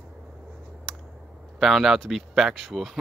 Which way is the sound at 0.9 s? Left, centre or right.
Centre.